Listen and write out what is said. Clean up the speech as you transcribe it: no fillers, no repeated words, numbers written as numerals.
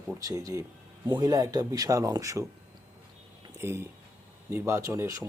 করছে যে মহিলা একটা বিশাল অংশ এই নির্বাচনের সময়।